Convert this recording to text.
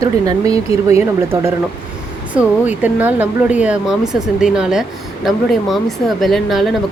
கர்த்தருடைய நன்மையும் கிருபையும் நம்மளை தொடரணும். ஸோ இத்தனை நாள் நம்மளுடைய மாமிச சிந்தையினால், நம்மளுடைய மாமிச பலனால் நம்ம.